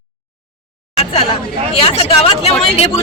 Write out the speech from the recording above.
झाला. या गावातल्या.